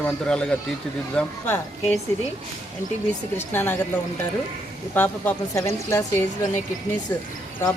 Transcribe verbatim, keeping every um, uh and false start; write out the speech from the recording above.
వంతురాలుగా తీర్చిదిద్దాం. పాప కేసిరి ఎన్టీబీసీ కృష్ణానగర్లో ఉంటారు. ఈ పాప పాపం సెవెంత్ క్లాస్ ఏజ్లోనే కిడ్నీస్ ప్రాబ్లం.